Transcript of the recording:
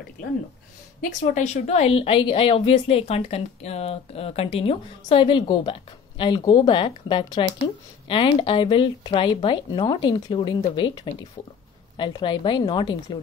Particular node. Next, what I should do, I obviously I can't continue, so I will go back. I'll go back, backtracking, and I will try by not including the weight 24. I'll try by not including.